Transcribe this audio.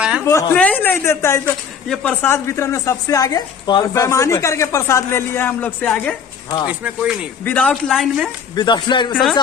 बोलने ही नहीं देता है। तो ये प्रसाद वितरण में सबसे आगे, बेईमानी करके प्रसाद ले लिया हम लोग से आगे। हाँ। इसमें कोई नहीं, विदाउट लाइन में, विदाउट लाइन में सबसे।